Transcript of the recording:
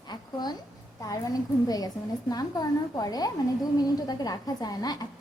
এখন তার মানে ঘুম পেয়ে গেছে, মানে স্নান করানোর পরে মানে 2 মিনিটও তাকে রাখা যায় না, এত।